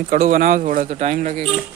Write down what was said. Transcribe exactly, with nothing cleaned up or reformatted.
कड़ू बनाओ, थोड़ा तो टाइम लगेगा।